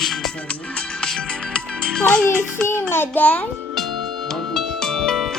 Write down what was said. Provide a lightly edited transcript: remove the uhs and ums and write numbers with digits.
Hayır, silmeden.